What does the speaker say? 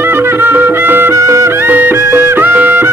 (no speech)